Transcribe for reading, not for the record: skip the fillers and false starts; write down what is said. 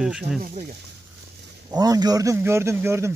Anam gördüm gördüm gördüm.